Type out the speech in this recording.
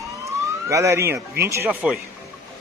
Galerinha, 20 já foi.